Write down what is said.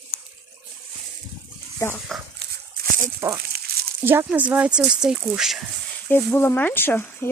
Так. Опа. Як називається ось цей кущ? Як була менша,